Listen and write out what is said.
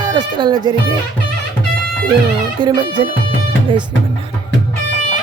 స్థలంలో జరిగే తిరుమంజనం. జై శ్రీమన్నారాయణ.